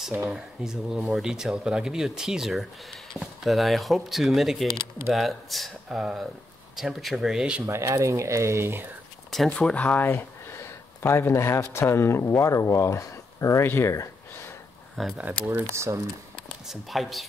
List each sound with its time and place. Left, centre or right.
0.3 s speech: centre
7.6 s speech: right
9.5 s speech: centre
10.0 s speech: left
15.2 s speech: right
15.6 s speech: right
16.6 s speech: centre